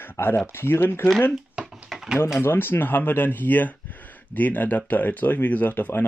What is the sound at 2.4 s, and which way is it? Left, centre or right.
Speech, left.